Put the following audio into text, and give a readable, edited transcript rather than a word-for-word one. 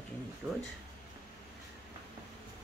Any good.